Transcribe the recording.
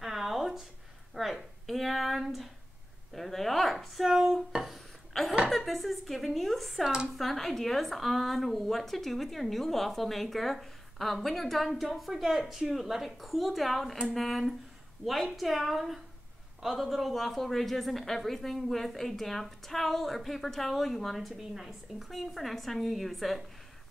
Out. All right, and there they are. So I hope that this has given you some fun ideas on what to do with your new waffle maker. When you're done, don't forget to let it cool down and then wipe down all the little waffle ridges and everything with a damp towel or paper towel. You want it to be nice and clean for next time you use it.